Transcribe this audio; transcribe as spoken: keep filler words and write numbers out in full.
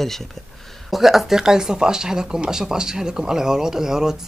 شباب. Okay أصدقائي، سوف أشرح لكم سوف أشرح لكم العروض العروض.